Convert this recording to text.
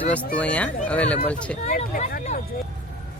વસ્તુ અહીંયા અવેલેબલ છે.